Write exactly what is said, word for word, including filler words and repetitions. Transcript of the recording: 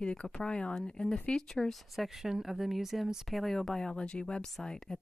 Helicoprion in the Features section of the museum's paleobiology website at.